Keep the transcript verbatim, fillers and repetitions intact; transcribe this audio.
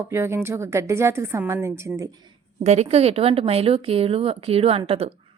ఉపయోగించే ఒక గడ్డి జాతికి సంబంధించింది. గరికకు ఎటువంటి మైలు కీలు కీడు అంటదు.